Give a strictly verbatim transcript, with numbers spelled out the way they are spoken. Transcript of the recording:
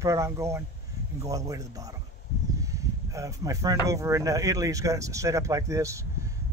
Right on going and go all the way to the bottom. Uh, my friend over in uh, Italy's got it set up like this.